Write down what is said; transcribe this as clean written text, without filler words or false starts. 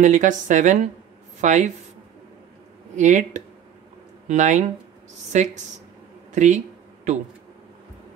लिखा 7 5 8 9 6 3 2।